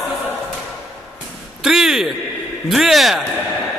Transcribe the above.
3, 2.